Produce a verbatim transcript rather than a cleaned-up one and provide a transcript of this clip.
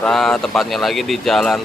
Tepatnya lagi di Jalan.